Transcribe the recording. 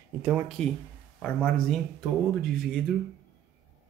Então aqui, armáriozinho todo de vidro.